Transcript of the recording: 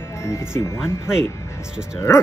And you can see one plate is just a